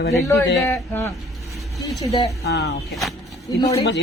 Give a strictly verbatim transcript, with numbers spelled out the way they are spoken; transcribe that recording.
ಎಲ್ಲೋ ಇದೆ, ಹಾ, ಪೀಚ್ ಇದೆ. ಹಾ, ಓಕೆ. ಇದು ನೋಡಿ. ತುಂಬಾ.